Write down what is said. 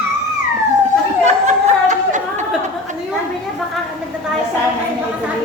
Sabi niya, baka nagdadaya siya. Baka sabi.